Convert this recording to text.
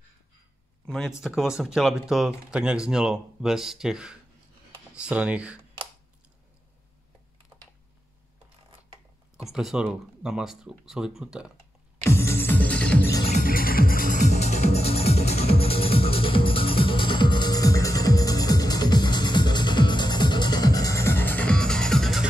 No něco takového jsem chtěl, aby to tak nějak znělo, bez těch sraných kompresorů na masteru, jsou vypnuté.